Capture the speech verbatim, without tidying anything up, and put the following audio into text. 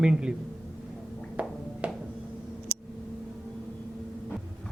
Mint leaf.